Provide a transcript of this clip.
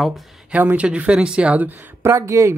Realmente é diferenciado para game.